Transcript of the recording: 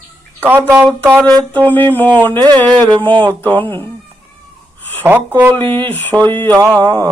কাদাও তারে তুমি মনের মতন, সকলই সইয়া।